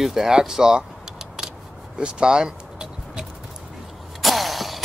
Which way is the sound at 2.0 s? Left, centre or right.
Centre.